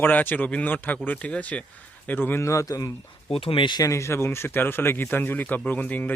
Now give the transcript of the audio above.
করা আছে রবীন্দ্রনাথ ঠাকুরের, ঠিক আছে। এই রবীন্দ্রনাথ প্রথম এশিয়ান হিসাবে 1913 সালে গীতাঞ্জলি কাব্যগ্রন্থ ইংরেজি।